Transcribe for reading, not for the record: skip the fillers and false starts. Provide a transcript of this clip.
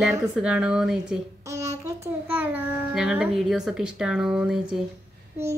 എല്ലാവർക്കും സുഖാണോ എന്ന് ചോദിച്ചേ. ഞങ്ങളുടെ വീഡിയോസൊക്കെ ഇഷ്ടമാണോ എന്ന് ചോദിച്ചേ.